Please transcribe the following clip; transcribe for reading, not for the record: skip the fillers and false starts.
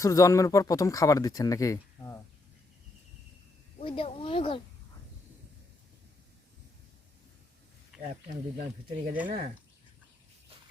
বাছুর জন্মের পর প্রথম খাবার দিচ্ছেন নাকি? হ্যাঁ। এক টান দুই টান ভিতরে গেলে না।